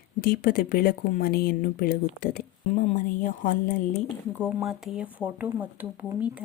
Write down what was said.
ದೀಪದ ಬೆಳಕು ಮನೆಯನ್ನು ಬೆಳಗುತ್ತದೆ. ನಿಮ್ಮ ಮನೆಯ ಹಾಲ್ನಲ್ಲಿ ಗೋಮಾತೆಯ ಫೋಟೋ ಮತ್ತು ಭೂಮಿ.